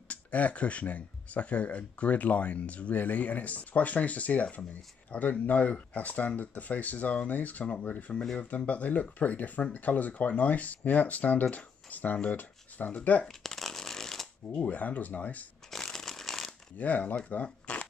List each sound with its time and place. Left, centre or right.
0.1 s speech: left
13.2 s shuffling cards: centre
14.7 s speech: left
15.7 s a sound: centre
16.7 s speech: left